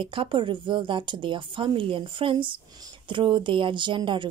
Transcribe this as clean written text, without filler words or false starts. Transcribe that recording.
The couple revealed that to their family and friends through their gender.